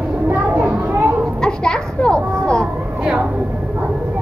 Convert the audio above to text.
Ein Stechrochen. Ja.